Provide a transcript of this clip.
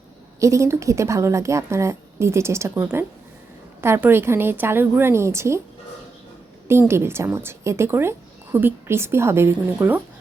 এতে কিন্তু খেতে ভালো লাগে, আপনারা দিতে চেষ্টা করবেন। তারপর এখানে চালের গুঁড়া নিয়েছি 3 টেবিল চামচ, এতে করে খুবই ক্রিস্পি হবে বেগুনিগুলো।